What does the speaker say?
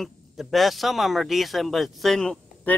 The best. Some of them are decent, but thin.